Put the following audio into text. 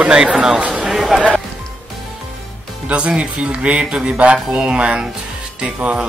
Good night for now. Doesn't it feel great to be back home and take a